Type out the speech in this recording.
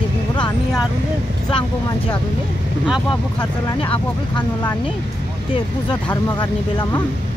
कुरो हामी यहाँहरूले चाङको मान्छेहरूले आफू आफू खर्च लाने, आफू आफै खानु लाने, त्यो पूजा धर्म गर्ने बेलामा।